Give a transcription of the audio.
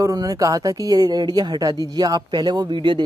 और उन्होंने कहा था कि ये रेहड़ियाँ हटा दीजिए। आप पहले वो वीडियो।